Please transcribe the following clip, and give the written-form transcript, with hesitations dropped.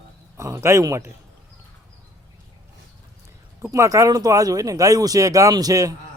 હા, ગાયું માટે. ટૂંકમાં કારણ તો આ જ હોય ને, ગાયું છે, ગામ છે.